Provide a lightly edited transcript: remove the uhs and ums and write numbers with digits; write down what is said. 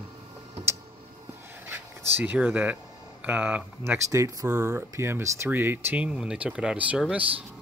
You can see here that next date for PM is 3/18 when they took it out of service.